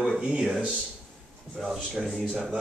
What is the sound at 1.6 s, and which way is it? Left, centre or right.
Speech, centre.